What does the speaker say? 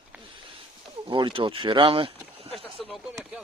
Powoli to otwieramy. Weź tak sobie nogą, jak ja.